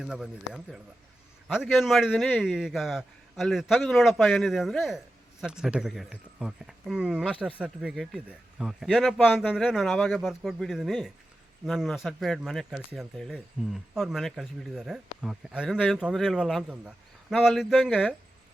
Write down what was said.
ಬಂದಿದೆ ಅಂತ ಹೇಳ್ದ. ಅದಕ್ಕೆ ಏನು ಮಾಡಿದ್ದೀನಿ, ಈಗ ಅಲ್ಲಿ ತೆಗೆದು ನೋಡಪ್ಪ ಏನಿದೆ ಅಂದರೆ ಸರ್ಟಿಫಿಕೇಟ್ ಇತ್ತು. Okay. Master certificate ಇದೆ. ಏನಪ್ಪ ಅಂತಂದರೆ, ನಾನು ಆವಾಗೇ ಬರ್ದು ಕೊಟ್ಬಿಟ್ಟಿದ್ದೀನಿ, ನನ್ನ ಸರ್ಟಿಫಿಕೇಟ್ ಮನೆಗೆ ಕಳಿಸಿ ಅಂತ ಹೇಳಿ. ಅವ್ರು ಮನೆಗೆ ಕಳಿಸಿಬಿಟ್ಟಿದ್ದಾರೆ. ಅದರಿಂದ ಏನು ತೊಂದರೆ ಇಲ್ವಲ್ಲ ಅಂತಂದ. ನಾವು ಅಲ್ಲಿದ್ದಂಗೆ.